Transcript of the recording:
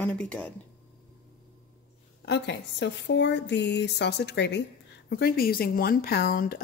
Gonna be good. Okay, so for the sausage gravy, I'm going to be using 1 pound